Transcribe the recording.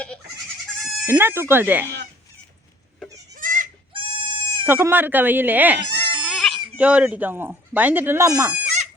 என்ன தூக்கம் இது? சுகமாக இருக்கா வெயிலே? ஜோரடி தங்கம். பயந்துட்டுல அம்மா.